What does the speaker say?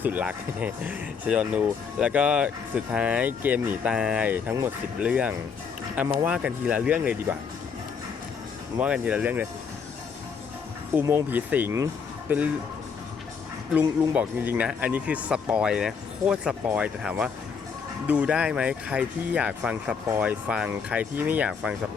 สุดรัก ชยอนนู แล้วก็สุดท้ายเกมหนีตายทั้งหมด 10 เรื่องเอามาว่ากันทีละเรื่องเลยดีกว่า มาว่ากันทีละเรื่องเลย อุโมงค์ผีสิงเป็น ลุงบอกจริงๆนะ อันนี้คือ spoil นะโคตร spoil แต่ถามว่า ดูได้ไหมใครที่อยากฟัง spoil ฟังใครที่ไม่อยากฟังสป